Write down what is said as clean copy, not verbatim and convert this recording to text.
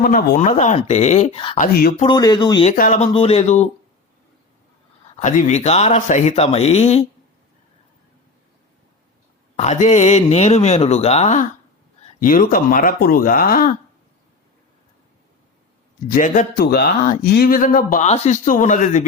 ఏమన్నా ఉన్నదా అంటే అది ఎప్పుడూ లేదు, ఏ కాలమందు లేదు. అది వికార సహితమై అదే నేను మేనులుగా, ఎరుక మరపులుగా, జగత్తుగా ఈ విధంగా భాషిస్తూ ఉన్నది. అది.